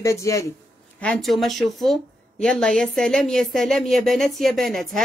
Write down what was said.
ديالي. ها نتوما شوفوا، يلا يا سلام يا سلام يا بنات يا بنات.